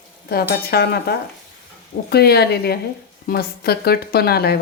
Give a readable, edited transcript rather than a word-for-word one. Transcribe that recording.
तर आता छान आता उकळी आलेली आहे, मस्त कट पण आला आहे.